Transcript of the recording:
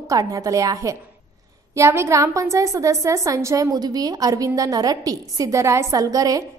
काढण्यात आले आहे. यावेळी ग्रामपंचायत सदस्य संजय मुदवी, अरविंद नरट्टी, सिद्धराय सलगरे,